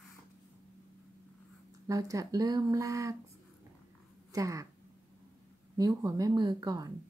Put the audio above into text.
เราจะเริ่มลาก จาก นิ้วหัวแม่มือก่อน